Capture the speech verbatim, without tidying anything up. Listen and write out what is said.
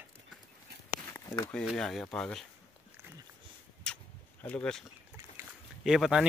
ये देखो ये भी आ गया पागल। हेलो कर, ये पता नहीं।